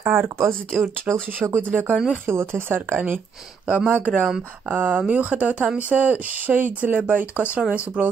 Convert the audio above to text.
კარგ პოზიტიურ ჭრილში შეგვიძლია განვიხილოთ ეს არკანი, მაგრამ მიუხედავად ამისა, შეიძლება ითქვას, რომ ეს უბრალოდ.